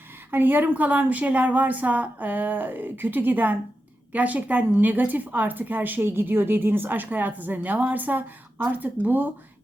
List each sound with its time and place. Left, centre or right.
0.3 s a woman's voice: right